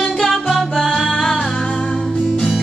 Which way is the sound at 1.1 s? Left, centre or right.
Centre.